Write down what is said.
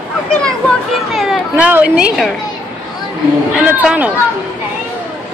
How can I walk in there? No, in there. In the tunnel.